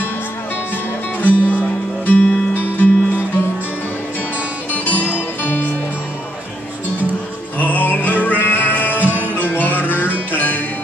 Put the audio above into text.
All around the water tank.